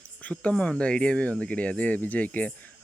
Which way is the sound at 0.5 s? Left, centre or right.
Centre.